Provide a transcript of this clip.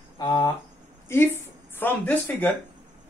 If from this figure